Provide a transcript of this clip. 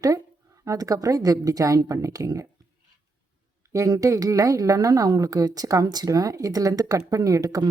அதுக்கப்புறம் இதை இப்படி ஜாயின் பண்ணிக்கோங்க. என்கிட்ட இல்லை, இல்லைன்னா நான் உங்களுக்கு வச்சு காமிச்சிடுவேன். இதுலேருந்து கட் பண்ணி எடுக்க.